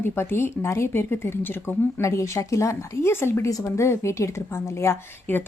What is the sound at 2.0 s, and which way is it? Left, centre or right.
Speech, left.